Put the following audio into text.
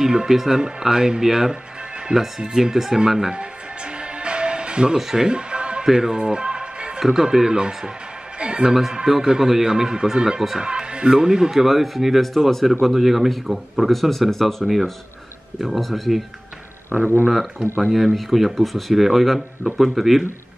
Y lo empiezan a enviar la siguiente semana. No lo sé, pero creo que va a pedir el 11. Nada más tengo que ver cuando llega a México, esa es la cosa. Lo único que va a definir esto va a ser cuando llega a México, porque eso es en Estados Unidos. Y vamos a ver si alguna compañía de México ya puso así de: oigan, lo pueden pedir.